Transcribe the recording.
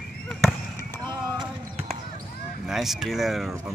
Nice killer from